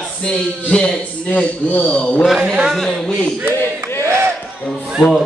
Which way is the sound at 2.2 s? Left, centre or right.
Centre.